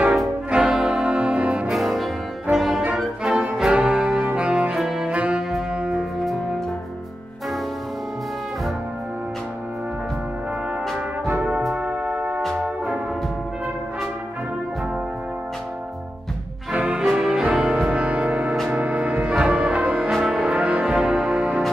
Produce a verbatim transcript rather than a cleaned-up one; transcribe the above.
(no speech)